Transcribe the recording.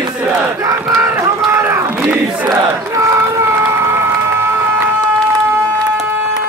रहबर हमारा।